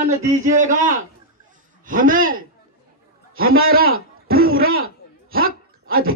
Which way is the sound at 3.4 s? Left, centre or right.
Right.